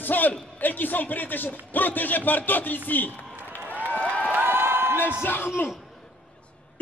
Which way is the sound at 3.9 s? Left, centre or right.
Left.